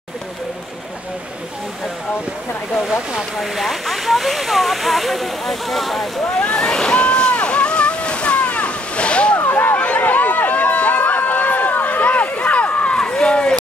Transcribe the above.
Can I go look and I'll call you back? I'm probably gonna go up halfway through the All right, great, bye. Sorry.